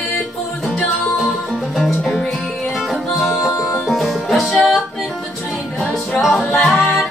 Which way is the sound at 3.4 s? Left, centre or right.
Centre.